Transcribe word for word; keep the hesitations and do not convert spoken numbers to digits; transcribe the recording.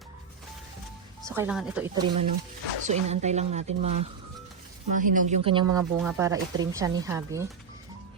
So, kailangan ito itrim, ano. So, inaantay lang natin ma mahinog yung kanyang mga bunga para itrim siya ni Hubby.